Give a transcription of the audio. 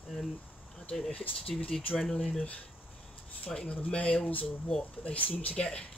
I don't know if it's to do with the adrenaline of fighting other males or what, but they seem to get